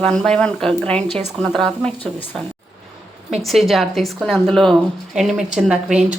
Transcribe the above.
One by one grind చేసుకున్న తర్వాత మీకు చూపిస్తాను. మిక్సీ జార్ తీసుకుని అందులో ఎండుమిర్చి ఇందాక వేయించు.